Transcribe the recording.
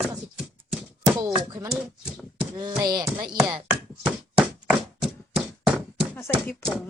ก็สิโขลกให้มันแหลกละเอียด มาใส่พริกผง